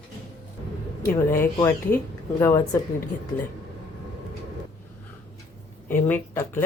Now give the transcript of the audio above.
हे बघा, एक वाटी गव्हाचं पीठ घेतलं आहे. हे मीठ टाकलं.